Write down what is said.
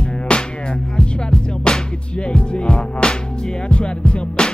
Hell yeah. I try to tell my nigga JD. Uh-huh. Yeah, I try to tell my